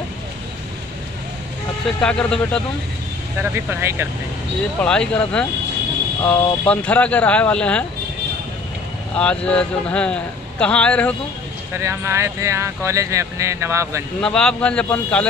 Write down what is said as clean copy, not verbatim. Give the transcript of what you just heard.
अब से क्या करते हो बेटा तुम? सर अभी पढ़ाई करते हैं। ये पढ़ाई करते हैं और बंथरा के रहने वाले हैं। आज जो है कहाँ आए रहे हो तुम? सर हम आए थे यहाँ कॉलेज में अपने नवाबगंज। नवाबगंज अपन कॉलेज।